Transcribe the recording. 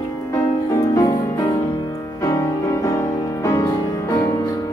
(no speech)